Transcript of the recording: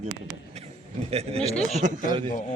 Myślisz?